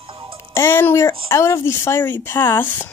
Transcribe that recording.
And we're out of the fiery path.